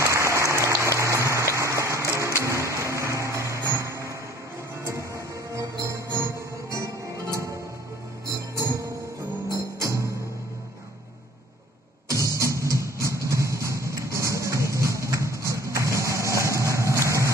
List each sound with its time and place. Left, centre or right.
0.0 s applause: right
2.4 s a sound: right
4.8 s music: right
8.3 s music: right
12.1 s music: right